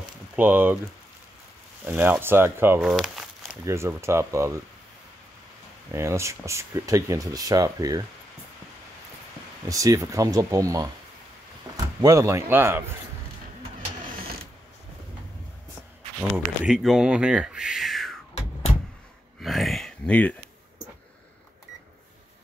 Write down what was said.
The plug and the outside cover that goes over top of it. And let's take you into the shop here and see if it comes up on my WeatherLink Live. Oh, got the heat going on here. Man, need it.